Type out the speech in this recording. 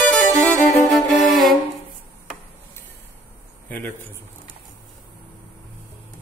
Электрозвук.